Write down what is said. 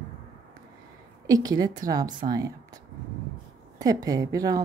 İkili trabzan yaptım. Tepeye bir aldım.